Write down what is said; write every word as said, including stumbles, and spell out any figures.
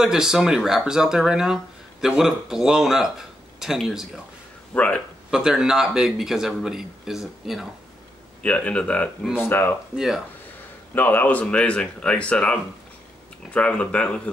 Like there's so many rappers out there right now that would have blown up ten years ago. Right. But they're not big because everybody isn't, you know. Yeah, into that new style. Yeah. No, that was amazing. Like I said, I'm driving the Bentley.